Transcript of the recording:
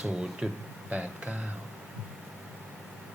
0.89